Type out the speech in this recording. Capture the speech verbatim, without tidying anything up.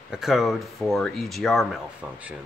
A code for E G R malfunction.